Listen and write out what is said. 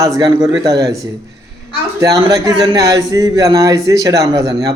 নাচ গান করবি তাই আইছি। তা আমরা কি জন্য আইছি বা না আইছি সেটা আমরা জানি।